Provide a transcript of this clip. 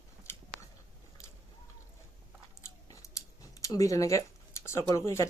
Beet এনেকৈ চকল কৰি কাটি।